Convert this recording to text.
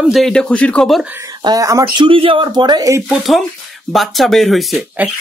যে এটা খুশির খবর, আমার চুরি যাওয়ার পরে এই প্রথম বাচ্চা বের হয়েছে।